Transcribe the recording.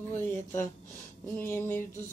Это, ну, я имею в виду.